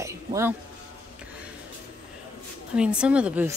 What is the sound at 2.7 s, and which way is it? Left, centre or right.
Speech, centre.